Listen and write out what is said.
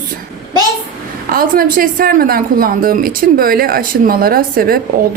Altına bir şey sermeden kullandığım için böyle aşınmalara sebep oldu.